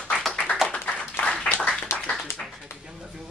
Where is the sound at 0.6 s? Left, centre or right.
Centre.